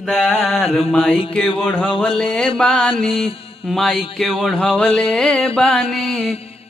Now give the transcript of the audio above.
दार माई के ओढ़वले बानी, माई के ओढ़वले बानी।